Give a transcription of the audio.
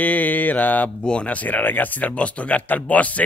Buonasera ragazzi dal vostro gatto al boss.